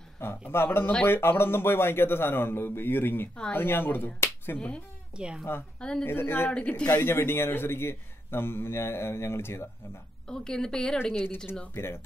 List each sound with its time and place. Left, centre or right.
0.5 s a man's voice: left
4.6 s a woman's voice: centre
5.1 s speech: centre
5.8 s speech: centre
6.0 s a man's voice: left
10.2 s a woman's voice: centre
11.1 s a man's voice: left